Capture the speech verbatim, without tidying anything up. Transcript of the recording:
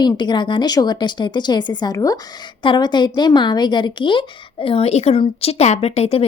ఇంటికి రాగానే sugar test అయితే చేసేసారు. తర్వాత అయితే మావయ్య గారికి ఇక్కడ నుంచి ట్యాబ్లెట్ అయితే.